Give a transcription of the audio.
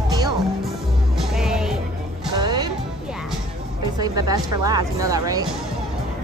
Feel? Great. Good? Yeah. They saved the best for last. You know that, right?